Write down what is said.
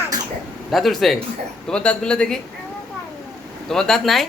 দাঁত উঠছে? তোমার দাঁতগুলো দেখি। তোমার দাঁত নাই?